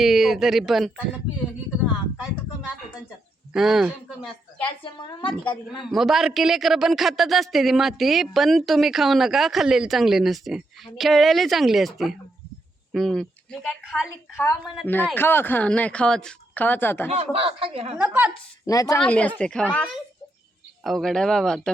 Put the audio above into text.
तरी पण. त्यांना काय तर कमी असतं त्यांच्यात. हा. कॅल्शियम कमी असतं. कॅल्शियम म्हणून माती का दिली? मग बारकी लेकरं पण खातच असते ती माती, पण तुम्ही खाऊ नका, खाल्लेली चांगली नसते, खेळलेली चांगली असते. मी काय खाली खा म्हणत नाही. नाही. खावा खा, नाही खावाच खावाच आता. हा, बा, खा घे, हा. नकोच. नाही, चांगली असते, खावा. अवघड आहे बाबा.